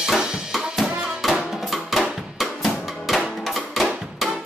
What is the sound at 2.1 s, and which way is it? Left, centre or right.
Drum, centre.